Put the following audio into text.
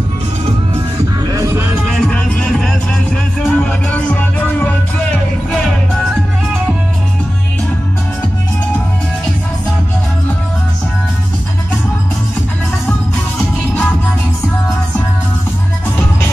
Let's dance, let's dance, let's dance, let's dance, everyone, everyone, everyone, say, say.